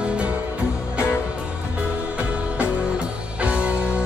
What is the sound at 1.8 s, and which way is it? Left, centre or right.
Music, centre.